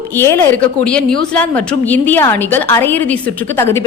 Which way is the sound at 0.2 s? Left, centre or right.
Centre.